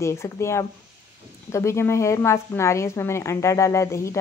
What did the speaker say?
देख सकते हैं आप। तो अभी जो मैं हेयर मास्क बना रही हूँ उसमें मैंने अंडा डाला है, दही।